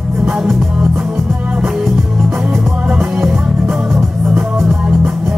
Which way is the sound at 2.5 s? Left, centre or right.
Right.